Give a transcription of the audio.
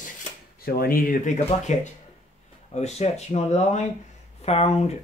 So I needed a bigger bucket. I was searching online, found